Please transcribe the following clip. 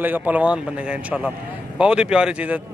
लेगा, पहलवान बनेगा इंशाल्लाह। बहुत ही प्यारी चीज़ है।